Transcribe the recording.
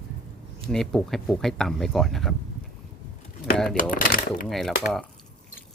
นี่ปลูกให้ต่ำไปก่อนนะครับ แล้วเดี๋ยวถ้ามันสูงไงเราก็